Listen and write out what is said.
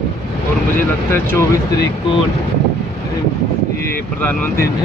और मुझे लगता है 24 तारीख को ये प्रधानमंत्री।